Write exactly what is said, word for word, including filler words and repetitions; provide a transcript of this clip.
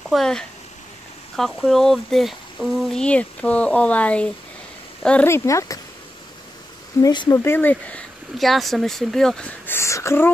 Kako je, kako je ovde lijep ovaj ribnjak. Mi smo bili, ja sam mislim bio skroz.